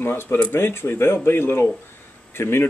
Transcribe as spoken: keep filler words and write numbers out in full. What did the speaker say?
Months, but eventually there'll be little community.